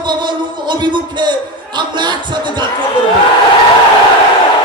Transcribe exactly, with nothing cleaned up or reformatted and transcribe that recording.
ভবন অভিমুখে আমরা একসাথে যাত্রা করব।